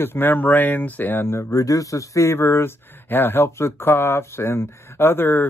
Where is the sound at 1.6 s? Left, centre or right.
Left.